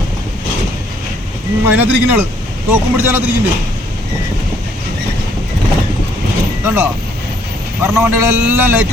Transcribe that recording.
അതിനകത്തിരിക്കുന്ന ആള് തോക്കും പിടിച്ച് അതിനകത്തിരിക്കുന്നുണ്ട്. ഇതുണ്ടോ, പറഞ്ഞ വണ്ടികളെല്ലാം ലൈറ്റ്.